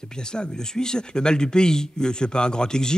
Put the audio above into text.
C'est bien ça, oui, de Suisse, le mal du pays. C'est pas un grand exil.